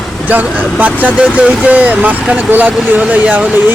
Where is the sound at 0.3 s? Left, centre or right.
Right.